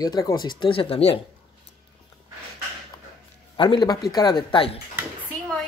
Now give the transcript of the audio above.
Y otra consistencia también. Armin le va a explicar a detalle. Sin.